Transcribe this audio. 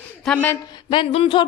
Tamam ben bunu